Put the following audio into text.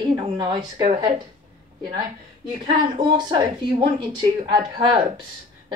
And all nice, go ahead, you know. You can also, if you wanted to, add herbs.